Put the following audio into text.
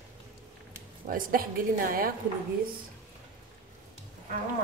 Waa isdhex gelinayaa kulligiis. Waxaan u.